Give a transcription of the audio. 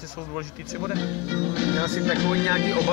Jsou důležitý tři body. Měl jsi takový nějaký obavy.